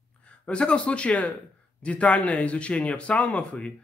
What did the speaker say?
Во всяком случае, детальное изучение псалмов и